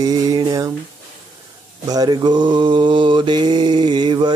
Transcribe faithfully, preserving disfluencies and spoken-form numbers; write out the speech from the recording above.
ભર્ગો દેવ.